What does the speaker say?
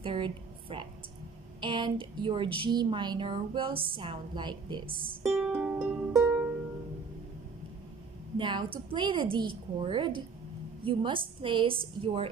Third fret. And your G minor will sound like this. Now to play the D chord, you must place your